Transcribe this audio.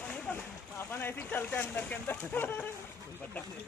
अपन ऐसे ही चलते हैं अंदर के अंदर।